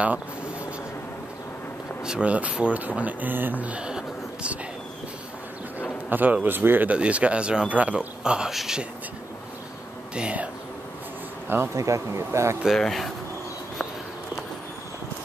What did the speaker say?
Out. So we're the fourth one in. Let's see. I thought it was weird that these guys are on private. Oh shit. Damn. I don't think I can get back there.